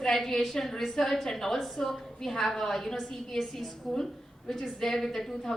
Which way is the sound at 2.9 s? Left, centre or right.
Centre.